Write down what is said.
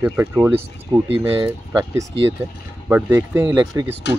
Petrol scooty में practice किए थे, बट देखते हैं इलेक्ट्रिक स्कूटी।